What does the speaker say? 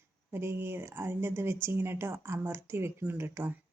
ഒരു അതിന്റെ ഇത് വെച്ച് ഇങ്ങനെ കേട്ടോ അമർത്തി വെക്കുന്നുണ്ട് കേട്ടോ.